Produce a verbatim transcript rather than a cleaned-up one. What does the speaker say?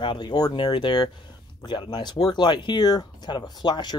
Out of the ordinary there. We got a nice work light here, kind of a flasher.